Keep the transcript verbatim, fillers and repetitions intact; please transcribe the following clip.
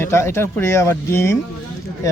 এটা এটার উপরে আবার ডিম।